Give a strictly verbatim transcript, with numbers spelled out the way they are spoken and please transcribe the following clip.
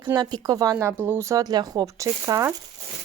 Piękna pikowana bluza dla chłopczyka.